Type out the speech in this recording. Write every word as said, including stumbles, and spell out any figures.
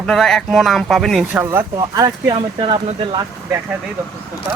আপনারা এক মন আম পাবেন ইনশাল্লাহ। তো আরেকটি আমের চারা আপনাদের লাস্ট দেখা দেই দর্শক শ্রোতা।